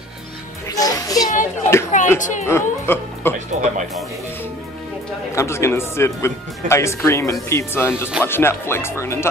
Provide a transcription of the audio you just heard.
Yeah, you don't cry too. I still have my tacos. I'm just gonna sit with ice cream and pizza and just watch Netflix for an entire